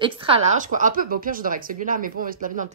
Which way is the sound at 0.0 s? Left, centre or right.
Centre.